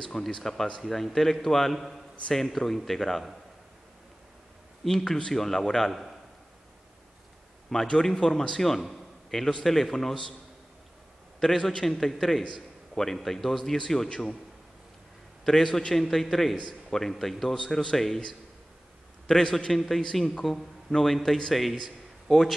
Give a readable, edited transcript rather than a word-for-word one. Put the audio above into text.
Con discapacidad intelectual, Centro Integrado. Inclusión laboral. Mayor información en los teléfonos 383 4218, 383 4206, 385 96 8.